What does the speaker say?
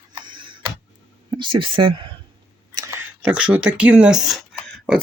Ось і все. Так що такі в нас.